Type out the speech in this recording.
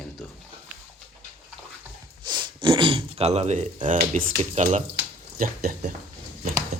কিন্তু কালারে biscuit colour. যা যা যা যা।